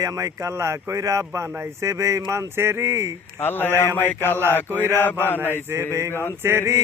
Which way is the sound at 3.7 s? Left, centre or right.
Right.